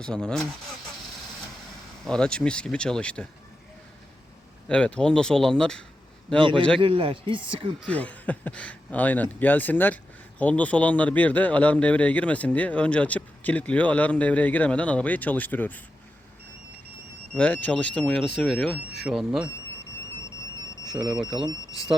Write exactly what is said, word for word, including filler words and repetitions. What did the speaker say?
Sanırım. Araç mis gibi çalıştı. Evet, Honda'sı olanlar ne yapacak? Gelebilirler. Hiç sıkıntı yok. Aynen. Gelsinler. Honda'sı olanlar bir de alarm devreye girmesin diye önce açıp kilitliyor. Alarm devreye giremeden arabayı çalıştırıyoruz. Ve çalıştım uyarısı veriyor şu anda. Şöyle bakalım. Start.